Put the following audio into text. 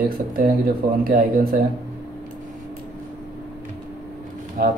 देख सकते हैं कि जो फ़ोन के आइकन्स हैं आप।